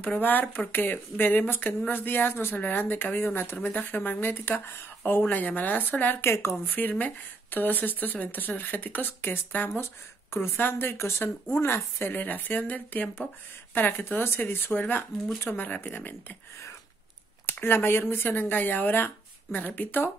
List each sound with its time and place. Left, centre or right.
0.0 s speech: left
6.3 s speech: left
6.7 s speech: left
10.7 s speech: left
17.5 s speech: left